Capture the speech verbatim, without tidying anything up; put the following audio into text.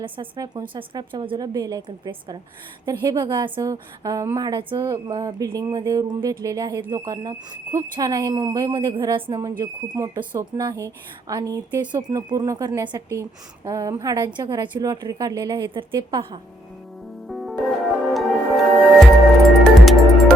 Subscribe करून सबस्क्राईबच्या बाजूला bell icon press करा. तर हे बघा, असं अ, म्हाडाचं बिल्डिंगमध्ये रूम भेटलेले आहेत लोकांना. खूप छान आहे. मुंबईमध्ये घर असणं म्हणजे खूप मोठं स्वप्न आहे आणि ते स्वप्न पूर्ण करण्यासाठी अ, म्हाडांच्या घराची लॉटरी काढलेली आहे, तर ते पहा.